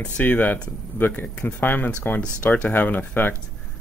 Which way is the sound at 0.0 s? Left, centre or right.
Left.